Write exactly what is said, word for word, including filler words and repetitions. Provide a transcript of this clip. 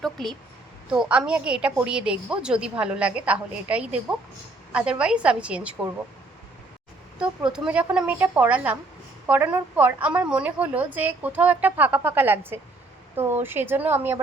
Clip. তো আমি আগে এটা পরিয়ে দেখব, যদি ভালো লাগে তাহলে এটাই দেবো, আদারওয়াইজ আমি চেঞ্জ করব। তো প্রথমে যখন আমি এটা পরালাম, পরানোর পর আমার মনে হলো যে কোথাও একটা ফাঁকা ফাঁকা লাগছে, তো সেজন্য আমি আবার।